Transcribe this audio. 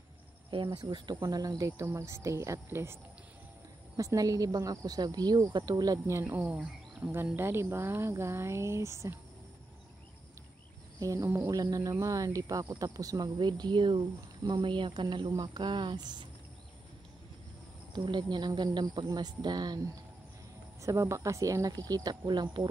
Kaya mas gusto ko na lang dito magstay, at least mas nalilibang ako sa view katulad niyan, oh. Ang ganda, di ba, guys? Ayan, umuulan na naman. Di pa ako tapos mag-video. Mamaya ka na lumakas. Tulad niyan, ang gandang pagmasdan. Sa baba kasi ang nakikita ko lang puro